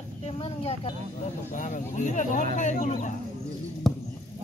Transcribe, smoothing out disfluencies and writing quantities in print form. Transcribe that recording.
ᱮᱢᱟᱱ ᱜᱮᱭᱟ᱾ ᱩᱱᱤ ᱫᱚ ᱫᱚᱦᱚ ᱞᱮᱠᱷᱟᱡ ᱜᱮ ᱜᱳᱞᱳᱜᱼᱟ᱾